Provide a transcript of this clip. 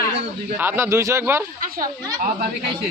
হাত না ধুইছো একবার?